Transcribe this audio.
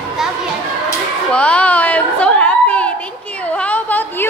Love you. Wow, I'm so happy. Thank you. How about you?